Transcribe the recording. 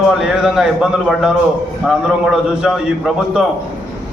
వాళ్ళు ఏ విధంగా ఇబ్బందులు పడ్డారో మనందరం కూడా చూసాం. ఈ ప్రభుత్వం.